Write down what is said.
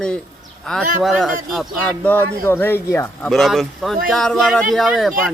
8 વાર, 8-10 દી તો થઈ ગયા. આ 3-4 વારાથી આવે પાણી.